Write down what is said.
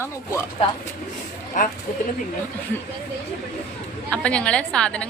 നോക്കുക. അപ്പൊ ഞങ്ങള് സാധനം.